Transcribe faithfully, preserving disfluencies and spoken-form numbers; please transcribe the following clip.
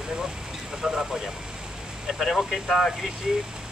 Nosotros apoyamos. Esperemos que esta crisis